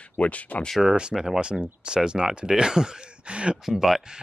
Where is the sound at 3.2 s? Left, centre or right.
Right.